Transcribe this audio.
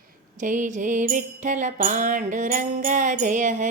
Jai Jai Vitthala Panduranga Jaya.